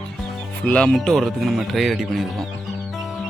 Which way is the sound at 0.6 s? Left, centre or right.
Centre.